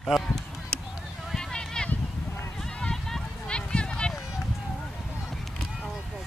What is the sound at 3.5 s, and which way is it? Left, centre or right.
Run, centre.